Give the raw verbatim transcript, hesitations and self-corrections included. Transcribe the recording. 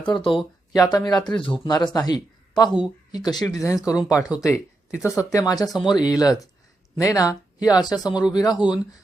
करतो की आता मी रात्री झोपणारच नाही, पाहू ही कशी डिझाईन्स करून पाठवते, तिचं सत्य माझ्यासमोर येईलच. नैना ही आरशासमोर उभी राहून.